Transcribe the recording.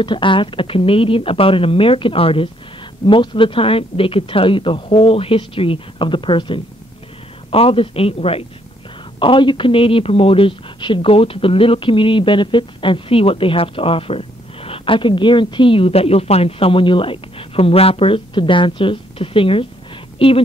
To ask a Canadian about an American artist, most of the time they could tell you the whole history of the person. All this ain't right. All you Canadian promoters should go to the little community benefits and see what they have to offer. I could guarantee you that you'll find someone you like, from rappers to dancers to singers, even.